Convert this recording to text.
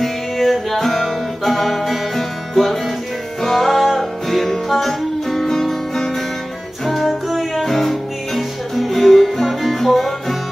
ยน้ำตา วันที่ฟ้าเปลี่ยนผัน เธอก็ยังมีฉันอยู่ทั้งคน